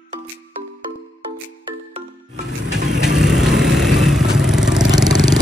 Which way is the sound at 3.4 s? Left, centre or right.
Centre.